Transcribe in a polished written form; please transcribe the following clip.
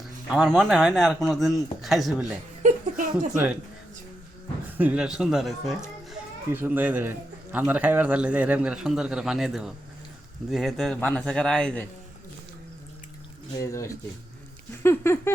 আমার মনে হয় না আর কোনোদিন খাইছি বলে, বুঝছেন? বিরাট সুন্দর হয়েছে, কি সুন্দর। এই দেবেন আপনারা খাইবার চাইলে যে এরকম করে সুন্দর করে বানিয়ে দেবো, যেহেতু বানাইছে কারা, এই যে।